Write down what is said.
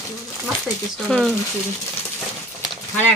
ಮಸ್ತ್ ಐತಿ ಸ್ಟೋನ್ ಸೀರೆ. ಹಳೆ.